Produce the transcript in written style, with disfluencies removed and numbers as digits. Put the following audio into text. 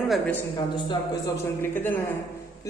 Vibration का। दोस्तों आपको इस ऑप्शन क्लिक कर देना है।